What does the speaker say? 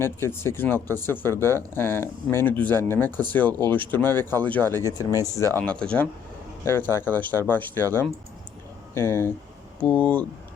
Netcad 8.0'da menü düzenleme, kısa yol oluşturma ve kalıcı hale getirmeyi size anlatacağım. Evet arkadaşlar, başlayalım. Bu